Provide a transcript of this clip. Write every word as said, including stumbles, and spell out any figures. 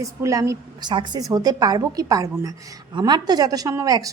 Successful আমি success হতে পারবো কি পারবো না। আমার তো যত সম্ভব একশো।